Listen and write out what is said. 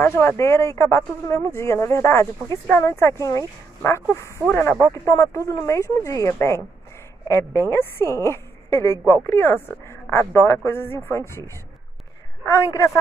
A geladeira e acabar tudo no mesmo dia, não é verdade? Porque esse Danone de saquinho aí, Marco fura na boca e toma tudo no mesmo dia. Bem, é bem assim. Ele é igual criança, adora coisas infantis. Ah, o engraçado.